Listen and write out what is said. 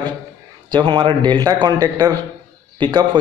जब हमारा delta contactor pickup हो।